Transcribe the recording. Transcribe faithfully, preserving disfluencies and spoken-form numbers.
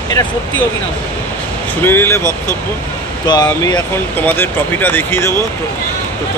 এটা সত্যি অভিনব। শুনে নিলে বক্তব্য। তো আমি এখন তোমাদের ট্রফিটা দেখিয়ে দেবো। তো।